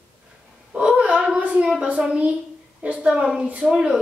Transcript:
Oh, algo así me pasó a mí. Estaba muy solo.